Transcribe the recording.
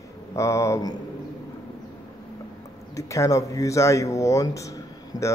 The kind of user you want, the